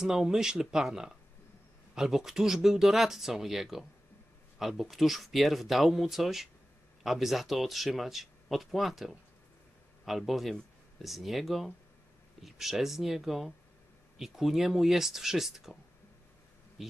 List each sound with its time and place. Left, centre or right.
0.0 s speech: centre